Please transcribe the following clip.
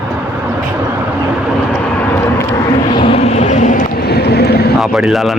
આ પડી લાલા.